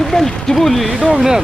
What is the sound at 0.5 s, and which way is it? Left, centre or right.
Speech, centre.